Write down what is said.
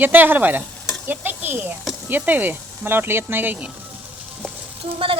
येतंय हलवायला? येतंय की. येतंय वे, मला वाटलं येत नाही काय की. तू मला.